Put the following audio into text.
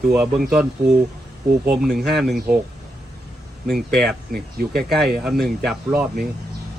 ตัวเบื้องต้นปูพรม15 16 18นี่อยู่ใกล้ๆเอาหนึ่งจับรอบนี้